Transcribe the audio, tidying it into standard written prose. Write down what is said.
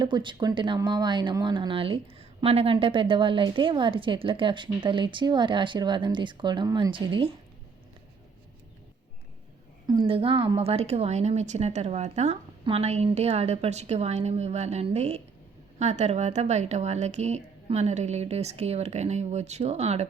పుచ్చుకుంటున్నమ్మ వాయినము అని అనాలి. మనకంటే పెద్దవాళ్ళు అయితే వారి చేతులకి అక్షింతలు ఇచ్చి వారి ఆశీర్వాదం తీసుకోవడం మంచిది. ముందుగా అమ్మవారికి వాయనం ఇచ్చిన తర్వాత మన ఇంటి ఆడపడుచుకి వాయనం ఇవ్వాలండి. ఆ తర్వాత బయట వాళ్ళకి, మన రిలేటివ్స్కి ఎవరికైనా ఇవ్వచ్చు.